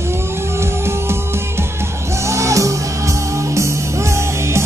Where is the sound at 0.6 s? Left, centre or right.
Right.